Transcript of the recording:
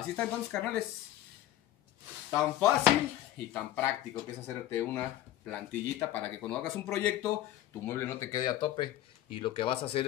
Así está entonces, carnales. Tan fácil y tan práctico que es hacerte una plantillita para que cuando hagas un proyecto, tu mueble no te quede a tope. Y lo que vas a hacer